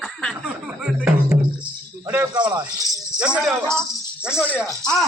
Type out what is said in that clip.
அடே கவலா, என்னுடைய.